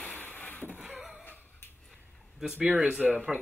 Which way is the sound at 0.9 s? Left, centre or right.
Centre.